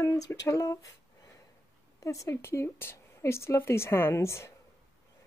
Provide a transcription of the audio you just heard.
Which I love. They're so cute. I used to love these hands.